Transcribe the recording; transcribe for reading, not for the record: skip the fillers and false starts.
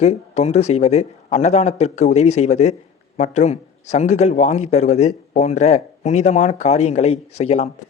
தொண்டு செய்வது, அன்னதானத்திற்கு உதவி செய்வது மற்றும் சங்குகள் வாங்கி தருவது போன்ற புனிதமான காரியங்களை செய்யலாம்.